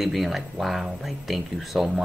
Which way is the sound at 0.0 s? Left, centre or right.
Centre.